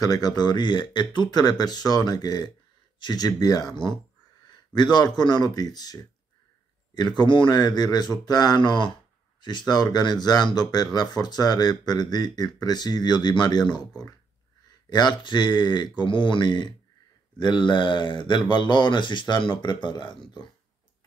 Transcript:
Le categorie e tutte le persone che ci cibiamo, vi do alcune notizie. Il comune di Resuttano si sta organizzando per rafforzare il presidio di Marianopoli e altri comuni del Vallone si stanno preparando.